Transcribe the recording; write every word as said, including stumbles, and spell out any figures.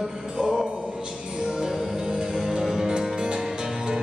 Oh, Jesus.